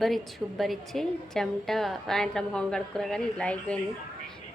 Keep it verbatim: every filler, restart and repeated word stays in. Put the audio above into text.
ఉబ్బరిచ్చి ఉబ్బరిచ్చి చెమట సాయంత్రం మొహం కడుక్కున్నా కానీ ఇట్లా అయిపోయింది.